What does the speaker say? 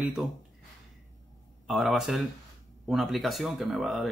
Ahora va a ser una aplicación que me va a dar.